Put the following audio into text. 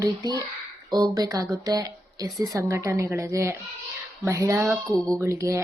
ರೀತಿ ಹೋಗಬೇಕಾಗುತ್ತೆ SC ಸಂಘಟನೆಗಳಿಗೆ, ಮಹಿಳಾ ಕೂಗುಗಳಿಗೆ.